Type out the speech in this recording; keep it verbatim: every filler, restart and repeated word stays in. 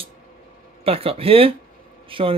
Back up here, shining.